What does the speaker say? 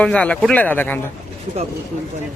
झाला. कुठला आहे दादा कांदा?